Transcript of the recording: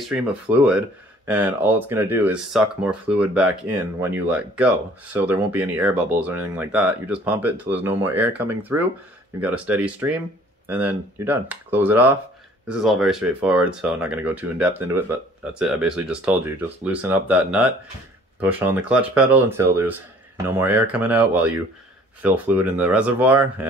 Stream of fluid, and all it's going to do is suck more fluid back in when you let go. So there won't be any air bubbles or anything like that. You just pump it until there's no more air coming through. You've got a steady stream, and then you're done. Close it off. This is all very straightforward, so I'm not going to go too in depth into it, but that's it. I basically just told you, just loosen up that nut, push on the clutch pedal until there's no more air coming out while you fill fluid in the reservoir.